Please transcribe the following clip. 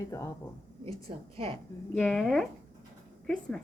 Of. It's a cat. 예. 크리스마스.